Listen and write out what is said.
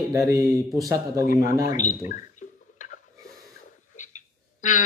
Dari pusat atau gimana begitu?